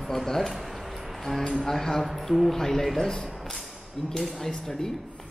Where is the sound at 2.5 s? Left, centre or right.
Centre.